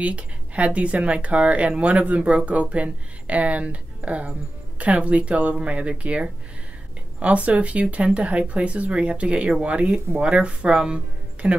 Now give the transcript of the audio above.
Week, had these in my car, and one of them broke open and kind of leaked all over my other gear. Also, if you tend to hike places where you have to get your water from kind of